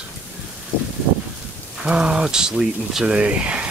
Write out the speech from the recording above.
Oh, it's sleeting today.